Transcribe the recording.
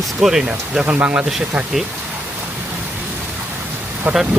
করি না যখন বাংলাদেশে থাকি। হঠাৎ।